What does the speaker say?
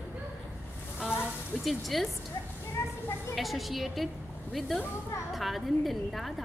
Which is just associated with the dha dhin dhin dha.